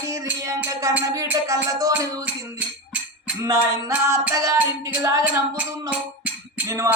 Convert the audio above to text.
రియంక కన్న బిడ్డ కళ్ళతోని చూసింది. నాయన అత్తగారింటికి దాగా నమ్ముతున్నావు నేను.